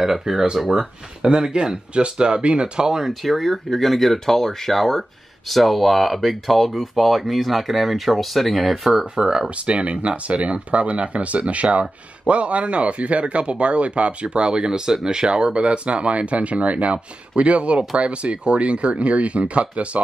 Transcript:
Up here, as it were. And then again, just being a taller interior, you're going to get a taller shower. So a big tall goofball like me is not going to have any trouble sitting in it for standing, not sitting. I'm probably not going to sit in the shower. Well, I don't know. If you've had a couple barley pops, you're probably going to sit in the shower, but that's not my intention right now. We do have a little privacy accordion curtain here. You can cut this off.